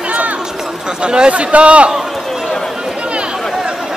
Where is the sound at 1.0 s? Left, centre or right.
Right.